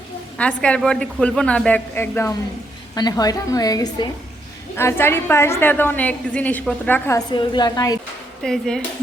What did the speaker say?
আজকে আর বর্দি খুলবো না, ব্যাগ একদম মানে হয়রান হয়ে গেছে। আর চারিপাশ দিয়ে তো অনেক জিনিসপত্র রাখা আছে, ওইগুলা নাই। তো এই যে।